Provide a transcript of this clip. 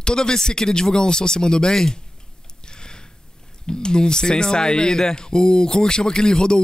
Toda vez que você queria divulgar um som, você mandou bem? Não sei. Sem não, saída. Como que chama aquele?